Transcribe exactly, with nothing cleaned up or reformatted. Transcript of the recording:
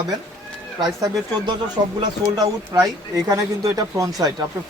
পাবেন। প্রাইস থাকবে চোদ্দ হাজার, সবগুলা সোল্ড আউট প্রায়। এখানে কিন্তু এটা ফ্রন্ট সাইড, আপনি।